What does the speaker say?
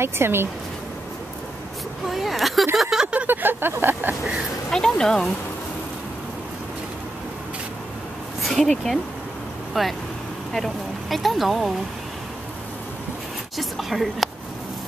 Like Timmy. Oh yeah. I don't know. Say it again. What? I don't know. I don't know. Just art.